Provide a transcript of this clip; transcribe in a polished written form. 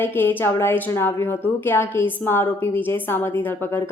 કે ચાવડાએ જણાવ્યું હતું કે આ કેસમાં આરોપી વિજય સામતની ધરપકડ.